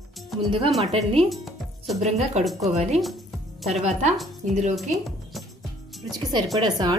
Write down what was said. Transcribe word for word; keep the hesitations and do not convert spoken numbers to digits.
ముందుగా మటన్ని శుభ్రంగా కడుక్కోవాలి. తర్వాత ఇందులోకి రుచికి సరిపడా సాల్ట్.